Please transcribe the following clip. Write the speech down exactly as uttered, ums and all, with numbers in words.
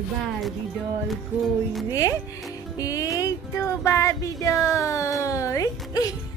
Barbie doll কই রে? এই তো বারবি ডল।